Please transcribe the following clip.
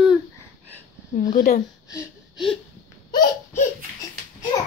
Go down.